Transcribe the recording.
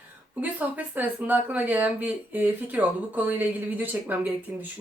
Bugün sohbet sırasında aklıma gelen bir fikir oldu. Bu konuyla ilgili video çekmem gerektiğini düşündüm.